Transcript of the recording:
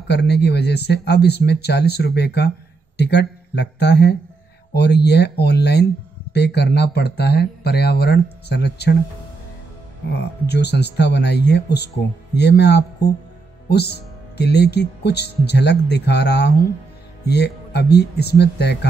करने की वजह से अब इसमें 40 रुपये का टिकट लगता है और यह ऑनलाइन पे करना पड़ता है। पर्यावरण संरक्षण जो संस्था बनाई है उसको। ये मैं आपको उस किले की कुछ झलक दिखा रहा हूँ। ये अभी इसमें तहखाना।